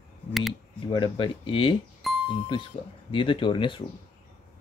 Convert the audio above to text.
V divided by A into square. This is the Chorini's rule.